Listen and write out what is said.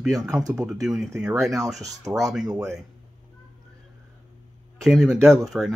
Be uncomfortable to do anything. And right now it's just throbbing away. Can't even deadlift right now.